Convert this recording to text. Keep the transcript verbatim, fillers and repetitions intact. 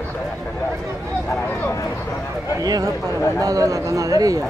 Y eso es para mandarlo a la ganadería.